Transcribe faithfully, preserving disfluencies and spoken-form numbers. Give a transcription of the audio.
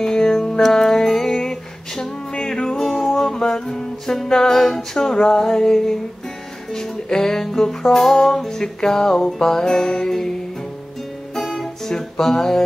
ยงไหนฉันไม่รู้ว่ามันจะนานเท่าไร ฉันเองก็พร้อมจะก้าวไป จะไป